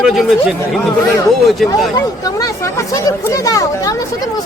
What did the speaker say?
জন্মেছেন, হিন্দু পরিবারের বউ হয়েছেন তাই। তোমরা শাঁখা সেতু খুলে দাও, তাহলে শুধু।